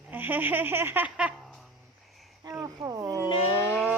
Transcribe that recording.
โอ้โห